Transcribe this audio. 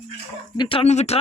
ఇట్రా, నువ్వు ఇట్రా.